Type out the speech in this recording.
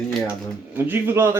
Nie jadłem. No dzik wygląda.